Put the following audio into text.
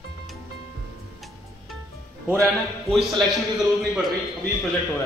हो रहा है ना, कोई सिलेक्शन की जरूरत नहीं पड़ रही, अभी प्रोजेक्ट हो रहा है।